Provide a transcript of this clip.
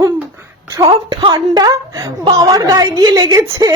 সব ঠান্ডা বাবার গায়ে গিয়ে লেগেছে।